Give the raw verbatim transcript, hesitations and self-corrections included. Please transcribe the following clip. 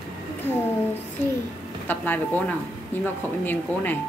Thờ si. Tập lại với cô nào. Nhìn vào khẩu miệng cô này.